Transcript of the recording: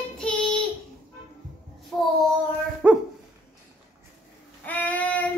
3, 4, and.